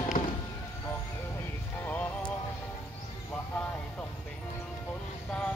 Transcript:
บอกเคยขอ ว่าอ้ายต้องเป็นคนส